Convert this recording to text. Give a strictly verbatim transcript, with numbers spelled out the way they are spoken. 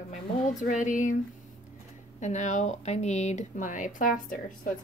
My mold's ready, and now I need my plaster. So it's